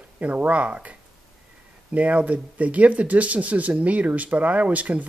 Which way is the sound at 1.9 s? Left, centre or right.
Right.